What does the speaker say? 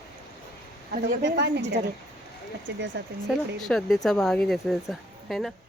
आता उद्या पाहते ना त्याला. आजच्या दिवसात. चला, श्रद्धेचा भाग आहे ज्याचा त्याचा, है ना.